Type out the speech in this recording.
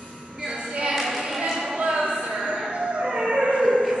So stand even closer.